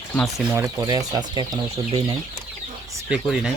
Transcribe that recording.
মাছি মরে পড়ে আছে। আজকে এখন ওষুধ দিই নাই, স্প্রে করি নাই।